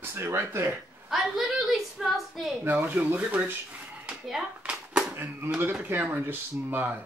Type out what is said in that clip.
Stay right there. I literally smell snakes. Now I want you to look at Rich. Yeah. And let me look at the camera and just smile.